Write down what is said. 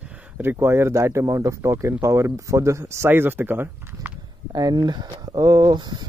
require that amount of torque and power for the size of the car. And